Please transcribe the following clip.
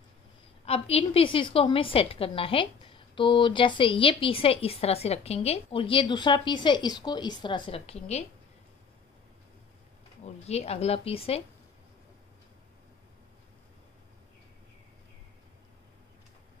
अब इन पीसेस को हमें सेट करना है। तो जैसे ये पीस है इस तरह से रखेंगे और ये दूसरा पीस है इसको इस तरह से रखेंगे और ये अगला पीस है।